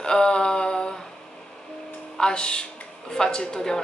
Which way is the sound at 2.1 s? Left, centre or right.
Centre.